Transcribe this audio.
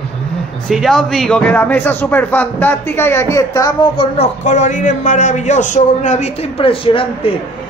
Si ya os digo que la mesa es súper fantástica y aquí estamos con unos colorines maravillosos, con una vista impresionante.